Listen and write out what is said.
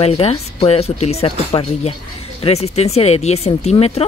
El gas, puedes utilizar tu parrilla. Resistencia de 10 centímetros.